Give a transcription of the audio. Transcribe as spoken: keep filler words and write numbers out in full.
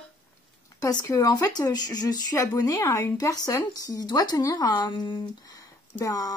Parce que en fait, je suis abonnée à une personne qui doit tenir un, ben,